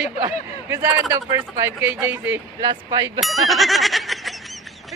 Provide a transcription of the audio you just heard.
Kung sa akin daw first 5, kay JC, last 5.